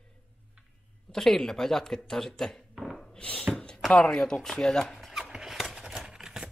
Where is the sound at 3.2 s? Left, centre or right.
Left.